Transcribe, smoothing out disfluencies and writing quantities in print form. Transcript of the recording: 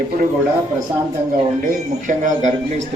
ఎప్పుడు కూడా ప్రశాంతంగా ఉండి, ముఖ్యంగా గర్భిణీ.